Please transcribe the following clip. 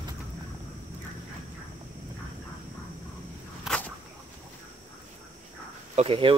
Okay, here